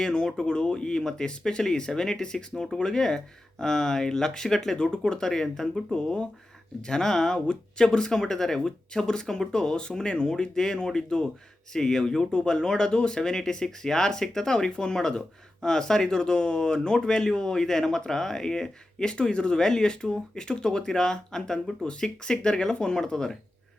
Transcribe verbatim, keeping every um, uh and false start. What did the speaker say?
ನೋಟುಗಳು ಈ ಮತ್ತು especially seven eighty six ನೋಟುಗಳಿಗೆ ಲಕ್ಷಗಟ್ಟಲೆ ದುಡ್ಡು ಕೊಡ್ತಾರೆ ಅಂತಂದ್ಬಿಟ್ಟು ಜನ ಹುಚ್ಚ ಬಿರ್ಸ್ಕೊಂಬಿಟ್ಟಿದ್ದಾರೆ. ಹುಚ್ಚ ಬಿರ್ಸ್ಕೊಂಬಿಟ್ಟು ಸುಮ್ಮನೆ ನೋಡಿದ್ದೇ ನೋಡಿದ್ದು, ಸಿ ಯೂಟ್ಯೂಬಲ್ಲಿ ನೋಡೋದು, seven eighty six ಯಾರು ಸಿಗ್ತದ ಅವ್ರಿಗೆ ಫೋನ್ ಮಾಡೋದು, ಸರ್ ಇದ್ರದ್ದು ನೋಟ್ ವ್ಯಾಲ್ಯೂ ಇದೆ ನಮ್ಮ ಹತ್ರ, ಎಷ್ಟು ಇದ್ರದ್ದು ವ್ಯಾಲ್ಯೂ ಎಷ್ಟು, ಎಷ್ಟಕ್ಕೆ ತೊಗೋತೀರಾ ಅಂತಂದ್ಬಿಟ್ಟು ಸಿಕ್ಕ ಸಿಕ್ದವ್ರಿಗೆಲ್ಲ ಫೋನ್ ಮಾಡ್ತಿದ್ದಾರೆ.